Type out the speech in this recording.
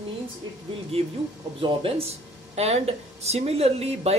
Means it will give you absorbance, and similarly by